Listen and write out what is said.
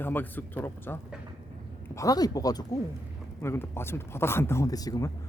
한 바퀴 쑥 돌아보자. 바다가 이뻐가지고. 근데 마침 또 바다가 안 나오는데 지금은.